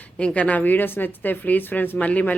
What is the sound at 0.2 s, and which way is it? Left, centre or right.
Speech, left.